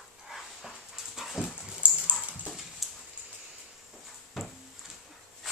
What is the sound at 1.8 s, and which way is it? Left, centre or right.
Dog, right.